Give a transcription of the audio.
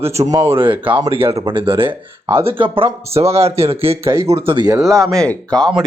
சும்மா ஒரு comedy character பண்ணியிருந்தார். அதுக்கப்புறம் சிவகார்த்திகேயனுக்கு கை கொடுத்தது எல்லாமே காமெடி.